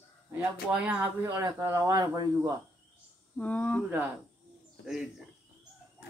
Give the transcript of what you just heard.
Hanya buahnya habis oleh kelelawar paling juga. Oh. Sudah. Dari.